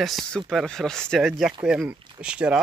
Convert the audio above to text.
Super proste, ďakujem ešte raz.